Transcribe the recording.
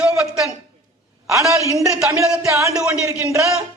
சிவபக்தன். ஆனால் இன்று தமிழகத்தை ஆண்டு கொண்டிருக்கின்ற